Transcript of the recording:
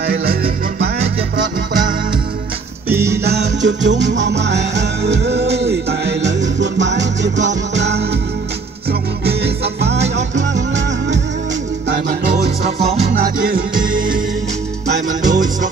លើខ្លួនបែរជាប្រត់ប្រាំង ពីដើមជួបជុំអម៉ែអើយ តែលើខ្លួនបែរជាប្រត់ប្រាំង ស្រុកគេសប្បាយអស់ខ្លាំងណាស់ តែមិនដូចស្រុកកំណាយើងទេ តែមិនដូចស្រុក។